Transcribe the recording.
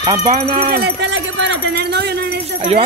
Campana. Dice la Estela que para tener novio no necesita saber.